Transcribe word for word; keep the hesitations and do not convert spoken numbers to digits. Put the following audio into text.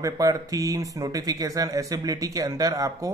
Paper, themes, notification, accessibility के अंदर आपको।